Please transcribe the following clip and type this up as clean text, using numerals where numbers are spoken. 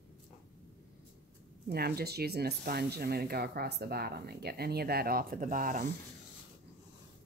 Now I'm just using a sponge and I'm going to go across the bottom and get any of that off at the bottom.